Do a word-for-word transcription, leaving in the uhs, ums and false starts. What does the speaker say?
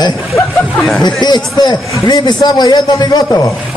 Vi ste, vi bi samo jednom i gotovo.